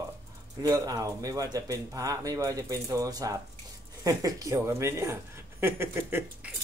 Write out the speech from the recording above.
เลือกเอาไม่ว่าจะเป็นพระไม่ว่าจะเป็นโทรศัพท์ เกี่ยวกันไหมเนี่ย